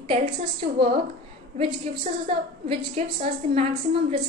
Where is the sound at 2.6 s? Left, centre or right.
Right.